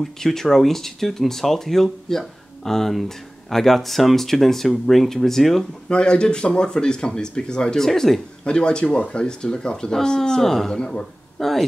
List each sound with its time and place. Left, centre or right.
0.0 s speech: centre
5.9 s speech: centre
8.5 s speech: centre